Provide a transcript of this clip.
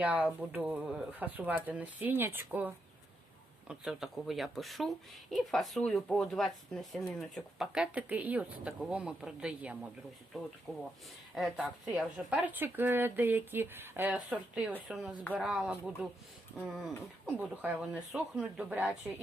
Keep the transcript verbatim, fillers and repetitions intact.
Я буду фасувати насіннячко. Оце такого я пишу. І фасую по двадцять насіниночок в пакетики, і оце такого ми продаємо, друзі. То такого. Е, так, це я вже перчик е, деякі е, сорти ось воно збирала, буду, м, ну, буду, хай вони сохнуть добряче.